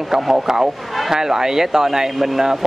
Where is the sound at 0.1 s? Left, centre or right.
Centre.